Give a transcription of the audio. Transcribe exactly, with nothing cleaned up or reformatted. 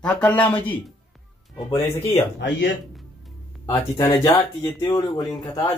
Takka lama jii. Obboleessa kiyya. Hayyee. Ati tana jaarti jettee waliin kataa.